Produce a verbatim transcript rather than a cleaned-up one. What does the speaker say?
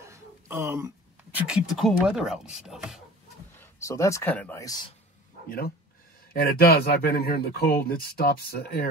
um, to keep the cool weather out and stuff. So that's kinda nice, you know? And it does. I've been in here in the cold and it stops the air.